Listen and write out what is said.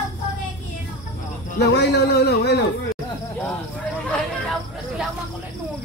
Lo, wai lo, lo, lo, wai lo.